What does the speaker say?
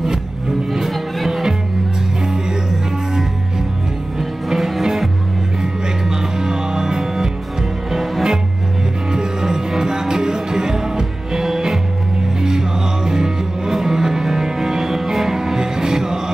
Break my heart, you build it back again. You call it your own. You call.